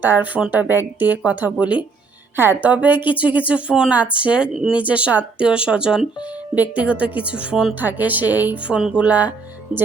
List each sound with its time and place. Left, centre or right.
0.0 s speech: right
2.3 s a woman's voice: right; by 7.8 s centre
7.8 s a woman's voice: right